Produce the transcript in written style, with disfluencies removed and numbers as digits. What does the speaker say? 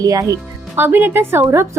आहे. अभिनेता सौरभ.